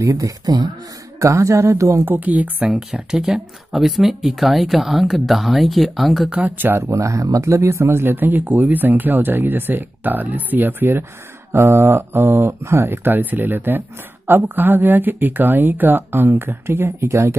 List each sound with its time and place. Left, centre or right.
0.0 s speech: right
1.2 s speech: right
2.0 s speech: right
2.7 s speech: centre
6.3 s speech: right
6.9 s speech: right
11.5 s speech: right